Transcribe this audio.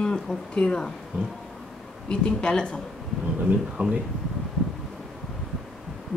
Okay lah. Eating pellets ah. I mean, how many?